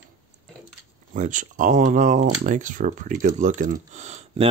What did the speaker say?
Which, all in all, makes for a pretty good looking. Now,